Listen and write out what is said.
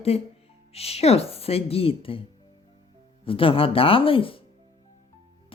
Що ж це, діти? Здогадались?